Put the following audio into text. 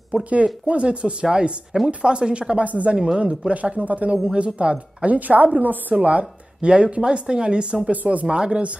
Porque com as redes sociais é muito fácil a gente acabar se desanimando por achar que não está tendo algum resultado. A gente abre o nosso celular e aí o que mais tem ali são pessoas magras,